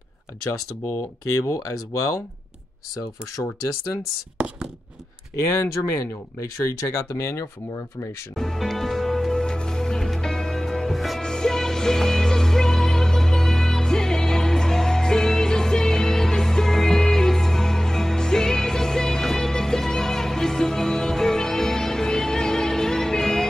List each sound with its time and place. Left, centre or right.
0.5 s speech: left
4.4 s a sound: centre
5.5 s speech: left
8.4 s music: centre